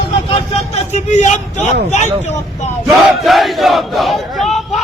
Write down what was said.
CPM জবাব চাই, জবাব দাও। জবাব চাই, জবাব দাও। জবাব।